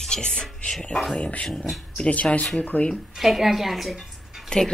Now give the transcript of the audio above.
Diyeceğiz. Şöyle koyayım şunu. Bir de çay suyu koyayım. Tekrar gelecek. Tekrar.